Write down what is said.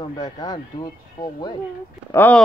Come back on, do it the full way. Oh.